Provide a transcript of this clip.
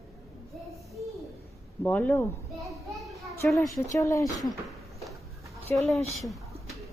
বলো, চলে আসো, চলে আসো, চলে আসো।